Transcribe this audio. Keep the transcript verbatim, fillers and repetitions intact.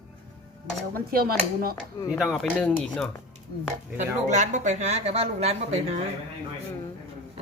เดี๋ยวมันเที่ยวมาดูเนาะ นี่ต้องเอาไปนึ่งอีกเนาะ อืม เดี๋ยว คันลูกหลานบ่ไปหาก็ว่าลูกหลานบ่ไปหา ใส่ไว้ให้หน่อย อืม